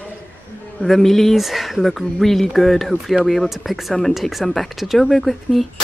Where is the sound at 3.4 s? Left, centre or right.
Centre.